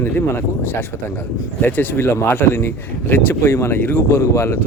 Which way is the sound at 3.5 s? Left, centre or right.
Left.